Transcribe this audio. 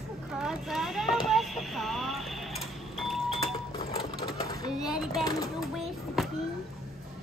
The car, but I don't know where's the car. Does anybody know where's the key?